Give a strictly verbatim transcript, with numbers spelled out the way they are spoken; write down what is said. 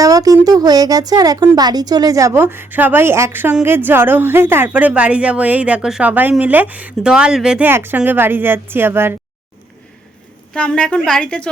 দাওয়া কিন্তু হয়ে গেছে, আর এখন বাড়ি চলে যাব। সবাই একসঙ্গে জড়ো হয়ে তারপরে বাড়ি যাব। এই দেখো সবাই মিলে দল বেঁধে একসঙ্গে বাড়ি যাচ্ছি আবার। তো আমরা এখন বাড়িতে।